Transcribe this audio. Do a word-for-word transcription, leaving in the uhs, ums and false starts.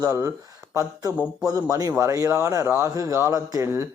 முதல் பத்து முப்பது மணி வரையிலான ராகு காலத்தில்.